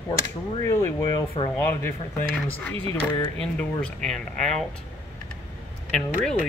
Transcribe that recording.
Works really well for a lot of different things. Easy to wear indoors and out. And really,